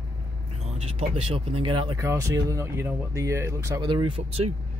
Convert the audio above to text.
I'll just pop this up and then get out of the car so you know what it looks like with the roof up too.